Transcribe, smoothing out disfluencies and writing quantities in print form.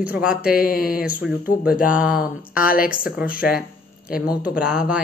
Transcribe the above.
Li trovate su YouTube da Alex Crochet, che è molto brava.